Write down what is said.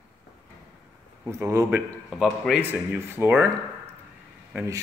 With a little bit of upgrades, a new floor. Let me